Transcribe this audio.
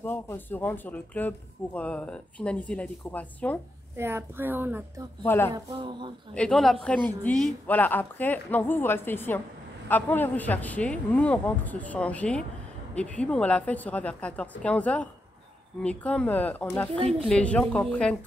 D'abord se rendre sur le club pour finaliser la décoration. Et après, on attend. Voilà. Et après, on rentre. Et dans l'après-midi, voilà, après, non, vous, vous restez ici. Hein. Après, on vient vous chercher. Nous, on rentre se changer. Et puis, bon, la fête sera vers 14-15 heures. Mais comme en Afrique, les gens comprennent.